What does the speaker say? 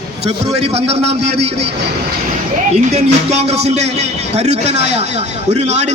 ഫെബ്രുവരി 12-ാം തീയതി Indian youth കോൺഗ്രസിന്റെ കരുത്തനായ ഒരു നാടിന്റെ